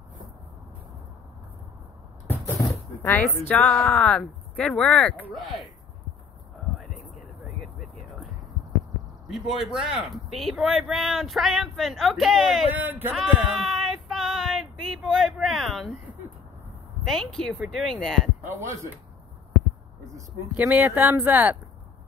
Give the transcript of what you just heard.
Nice job. Good work. All right. Oh, I didn't get a very good video. B-Boy Brown. B-Boy Brown, triumphant. Okay. B-Boy Brown coming down. High five, B-Boy Brown. Thank you for doing that. How was it? Was it spooky? Give me a thumbs up.